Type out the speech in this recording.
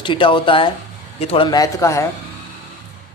Theta होता है। ये थोड़ा मैथ का है।